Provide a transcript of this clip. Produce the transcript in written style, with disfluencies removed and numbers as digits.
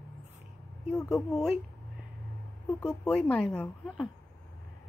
You a good boy? You a good boy, Milo, huh?